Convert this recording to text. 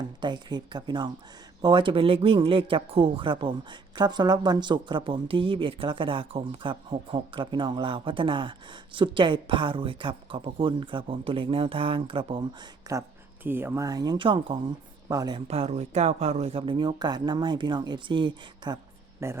ใต้คลิปครับพี่น้องเพราะว่าจะเป็นเลขวิ่งเลขจับคู่ครับผมครับสำหรับวันศุกร์ครับผมที่ 21 กรกฎาคมครับ66ครับพี่น้องลาวพัฒนาสุดใจพารวยครับขอบพระคุณครับผมตัวเลขแนวทางครับผมครับที่เอามายังช่องของบ่าวแหลมพารวย9พารวยครับได้มีโอกาสนำมาให้พี่น้อง FC ครับได้